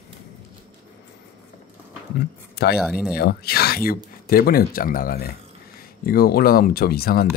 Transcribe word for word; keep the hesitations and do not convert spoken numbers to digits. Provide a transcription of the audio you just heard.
음? 다이 아니네요. 야, 이거 대번에 쫙 나가네. 이거 올라가면 좀 이상한데.